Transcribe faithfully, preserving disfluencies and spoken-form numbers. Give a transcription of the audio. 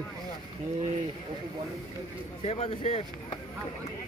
Safe আছে, safe.